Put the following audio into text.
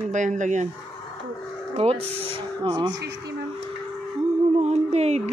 Ano ba yan lagyan? Fruits? Oo. 650, ma'am. Oh, mahal, baby.